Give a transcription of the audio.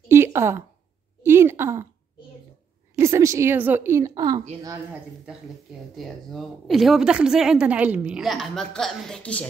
IA، INA، لسه مش ESO، INA. INA اللي هذه بتدخلك TSO. اللي هو بدخل زي عندنا علمي يعني. لا، ما تحكيش.